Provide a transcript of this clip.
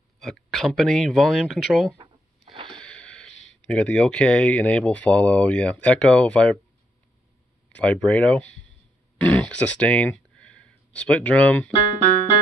Accompany volume control. You got the OK, enable, follow, yeah. Echo, vibrato, sustain, split drum.